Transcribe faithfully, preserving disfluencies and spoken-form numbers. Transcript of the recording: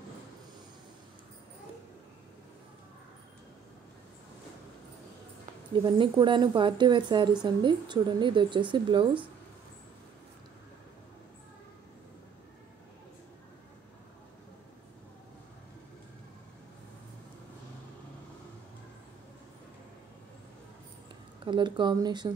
ఇవన్నీ కూడాను party wear saris అండి. చూడండి, ఇది వచ్చేసి blouse. Colour combination.